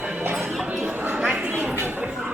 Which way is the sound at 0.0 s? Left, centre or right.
Right.